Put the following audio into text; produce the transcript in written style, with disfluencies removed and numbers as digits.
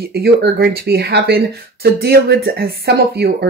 You are going to be having to deal with, some of you are.